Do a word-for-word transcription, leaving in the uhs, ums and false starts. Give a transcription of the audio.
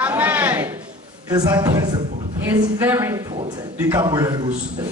Eza très important. It's very important. Likambo ya liboso. The